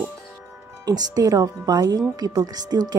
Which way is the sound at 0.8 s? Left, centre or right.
Right.